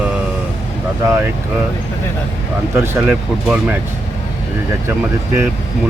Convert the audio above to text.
दादा, एक आंतरशालेय फुटबॉल मॅच, म्हणजे ज्याच्यामध्ये ते मुलं.